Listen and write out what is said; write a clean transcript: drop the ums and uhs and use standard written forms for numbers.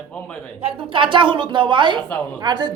বোম্বাই ভাই। একদম কাঁচা হলুদ না ভাই? কাঁচা হলুদ। আর যে।